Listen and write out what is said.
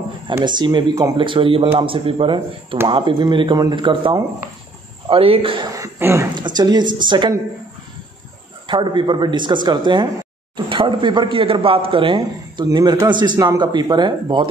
MSc में भी complex variable नाम से पेपर है, तो वहाँ पे भी मैं रिकमेंडेड करता हूँ। और एक चलिए second third paper पे डिस्कस करते हैं। तो थर्ड पेपर की अगर बात करें तो न्यूमेरिकल एनालिसिस नाम का पेपर है, बहुत।